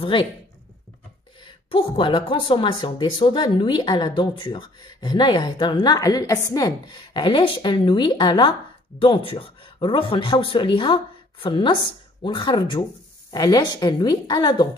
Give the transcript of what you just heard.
Vrai. Pourquoi la consommation des sodas nuit à la denture? هنايا هضرنا على الأسنان، علاش elle nuit à la denture؟ نروحو نحوسو عليها في النص ونخرجوا علاش elle nuit à la denture.